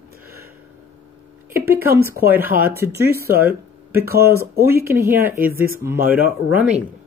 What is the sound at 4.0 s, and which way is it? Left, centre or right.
Speech, right.